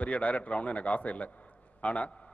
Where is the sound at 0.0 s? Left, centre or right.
Left.